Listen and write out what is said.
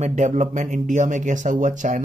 Development India में कैसा हुआ, चाइना।